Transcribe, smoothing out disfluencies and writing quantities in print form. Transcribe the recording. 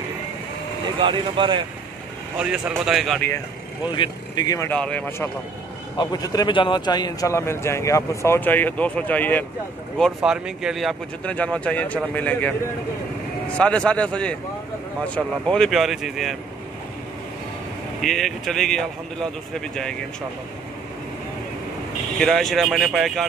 ये गाड़ी नंबर है और ये सरगोधा की गाड़ी है, वो डिग्गी में डाल रहे हैं माशाल्लाह। आपको जितने भी जानवर चाहिए इंशाल्लाह मिल जाएंगे। आपको 100 चाहिए, 200 चाहिए, गोट फार्मिंग के लिए आपको जितने जानवर चाहिए इंशाल्लाह मिलेंगे। 750 जी माशाल्लाह, बहुत ही प्यारी चीज़ें हैं। ये एक चलेगी अल्हम्दुलिल्लाह, दूसरे भी जाएगी इंशाल्लाह। किराया शिराया मैंने पैक कर।